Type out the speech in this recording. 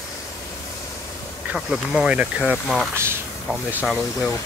A couple of minor curb marks on this alloy wheel,